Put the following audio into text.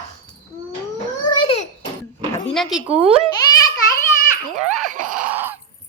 খাবি নাকি কুল?